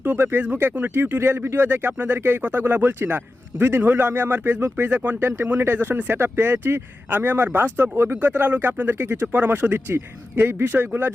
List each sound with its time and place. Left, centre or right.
0.0 s speech: right
8.2 s speech: right